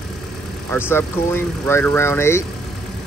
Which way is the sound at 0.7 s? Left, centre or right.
Centre.